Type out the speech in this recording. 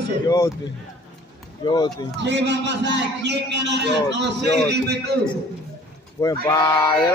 Yoti. Yoti. ¿Qué va a pasar? ¿Quién ganará? No sé, dime tú. Buen padre.